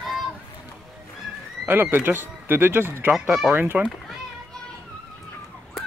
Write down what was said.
Oh, look, did they just drop that orange one?